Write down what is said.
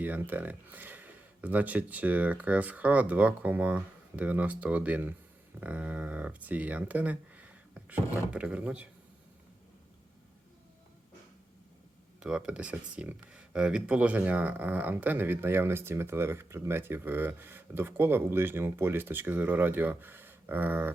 Антени. Значить, КСХ 2,91 в цій антени. Якщо так перевернути, 2,57. Від положення антени, від наявності металевих предметів довкола у ближньому полі з точки зору радіо.